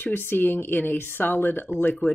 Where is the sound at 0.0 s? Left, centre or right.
Left.